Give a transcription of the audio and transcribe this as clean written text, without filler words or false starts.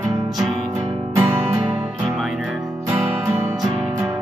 G, E minor, G.